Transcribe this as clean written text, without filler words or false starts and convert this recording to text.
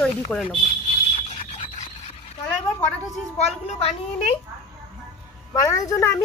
তৈরি করে নেব। তাহলে এবার পটাটো চিজ বলগুলো বানিয়ে নিই। বানানোর জন্য আমি